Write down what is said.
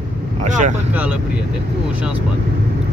Așa. Ca pe cală, prieten, cu ușa în spate.